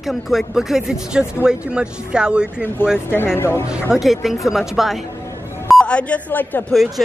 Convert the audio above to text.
Come quick because it's just way too much sour cream for us to handle. Okay, thanks so much. Bye. I just like to purchase.